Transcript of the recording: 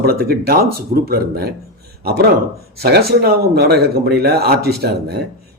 சம்பளத்துக்கு டான்ஸ் குரூப்பில் இருந்தேன். அப்புறம் சகஸ்ரநாமம் நாடக கம்பெனியில் ஆர்டிஸ்டாக இருந்தேன்.